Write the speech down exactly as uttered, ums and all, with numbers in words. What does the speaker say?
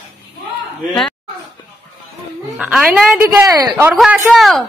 হ্যাঁ, আয় না এদিকে, অর্ঘ আসো।